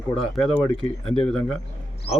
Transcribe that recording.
కూడా పేదవాడికి అందే విధంగా.